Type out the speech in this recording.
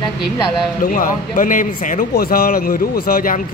Đăng kiểm là đúng rồi, bên em sẽ rút hồ sơ, là người rút hồ sơ cho anh.